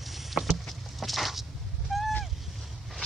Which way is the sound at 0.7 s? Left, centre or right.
Centre.